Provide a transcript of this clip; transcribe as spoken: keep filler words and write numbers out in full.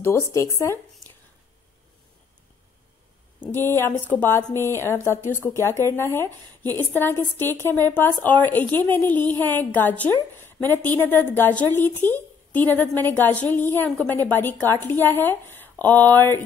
दो स्टिक्स हैं। ये हम इसको बाद में मैं बताती हूँ इसको क्या करना है। ये इस तरह के स्टिक है मेरे पास। और ये मैंने ली है गाजर, मैंने तीन अदद गाजर ली थी, तीन अदद मैंने गाजरें ली हैं, उनको मैंने बारीक काट लिया है। और।